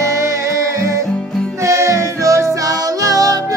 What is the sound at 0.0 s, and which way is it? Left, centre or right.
Music, right.